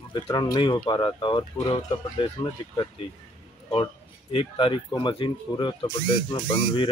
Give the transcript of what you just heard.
वितरण नहीं हो पा रहा था और पूरे उत्तर प्रदेश में दिक्कत थी और 1 तारीख को मशीन पूरे उत्तर प्रदेश में बंद भी।